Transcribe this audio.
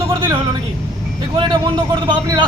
করে দিলে হলো নাকি? এই গলিটা বন্ধ করে দেবো আপনি।